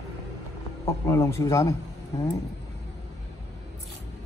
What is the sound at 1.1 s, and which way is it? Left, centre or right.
Speech, centre.